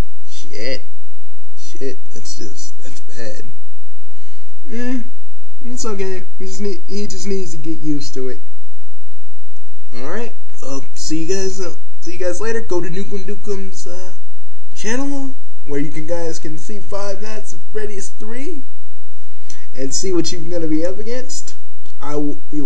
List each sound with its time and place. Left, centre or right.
0.3 s a sound: centre
4.6 s speech: centre
9.8 s a man's voice: centre